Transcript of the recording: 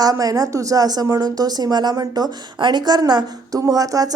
काम आहे ना तुझं, असं म्हणून तो सीमाला म्हणतो आणि कर ना तू महत्त्वाचं.